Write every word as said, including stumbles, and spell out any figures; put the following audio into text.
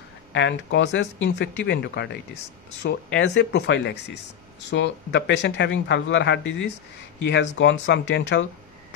and causes infective endocarditis. So as a prophylaxis, so the patient having valvular heart disease, he has gone some dental.